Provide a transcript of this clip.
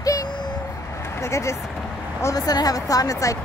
Ding! Like I just, all of a sudden I have a thought and it's like,